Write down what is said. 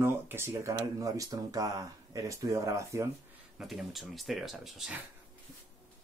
Que sigue el canal no ha visto nunca el estudio de grabación, no tiene mucho misterio, ¿sabes? O sea.